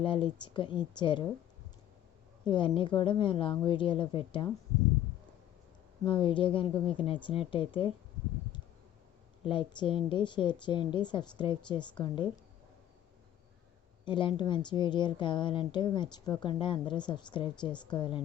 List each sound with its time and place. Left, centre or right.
0.0 s a woman's voice: centre
2.4 s a woman's voice: centre
6.1 s a woman's voice: centre
9.4 s a woman's voice: centre
14.0 s a woman's voice: centre